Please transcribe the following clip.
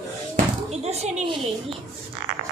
इधर से नहीं मिलेगी।